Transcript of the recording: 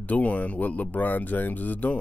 Doing what LeBron James is doing.